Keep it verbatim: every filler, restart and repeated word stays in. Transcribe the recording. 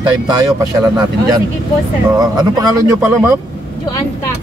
Time tayo, pasyalan natin dyan. Oh, sige po, sir. Oo. Anong pangalan nyo pala, ma'am? Joanne.